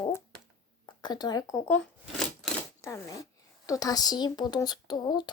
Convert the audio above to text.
마크도 할 거고, 그다음에 또 다시 모동숲도.